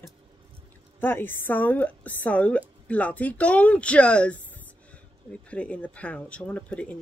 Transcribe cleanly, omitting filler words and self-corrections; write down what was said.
That is so, so bloody gorgeous. Let me put it in the pouch. I want to put it in.